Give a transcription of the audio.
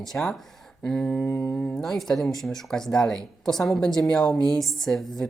No i wtedy musimy szukać dalej. To samo będzie miało miejsce w